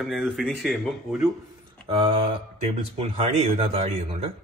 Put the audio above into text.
ഞാനിത് ഫിനിഷ് ചെയ്യുമ്പം ഒരു table spoon honey ഇതിനകത്ത് ആഡ് ചെയ്യുന്നുണ്ട്.